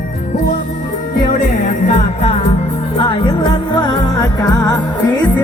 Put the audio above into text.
พวงเกี่ยวแดดกากา อายยังลันว่าจาผีสิ